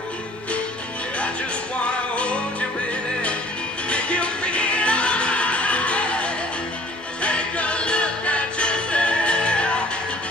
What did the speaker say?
I just wanna hold you, baby, make you feel alright. Take a look at yourself.